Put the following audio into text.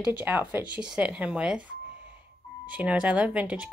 Vintage outfit she sent him with. She knows I love vintage.